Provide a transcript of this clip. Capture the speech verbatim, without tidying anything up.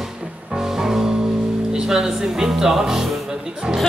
Ich meine, es ist im Winter auch schön, wenn nichts mehr.